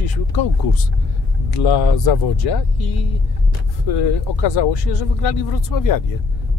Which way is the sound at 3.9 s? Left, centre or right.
Left.